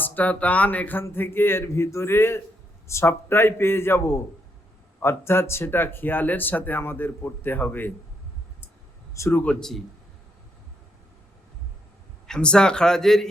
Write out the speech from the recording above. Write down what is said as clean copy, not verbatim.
পাঁচটা টান এখান থেকে এর ভিতরে সবটাই পেয়ে যাব, অর্থাৎ সেটা খেয়ালের সাথে আমাদের পড়তে হবে। শুরু করছি। হামসা খারাজের।